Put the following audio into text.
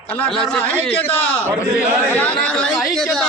కళాకారుల ఐక్యత, కళాకారుల ఐక్యత.